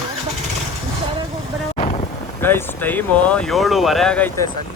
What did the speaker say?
Guys, time 7:30 ಆಗೈತೆ ಸಂಜೆ.